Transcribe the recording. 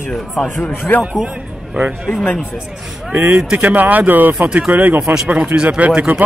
Enfin, je vais en cours et je manifeste. Et tes camarades, enfin tes collègues, enfin je sais pas comment tu les appelles, tes copains.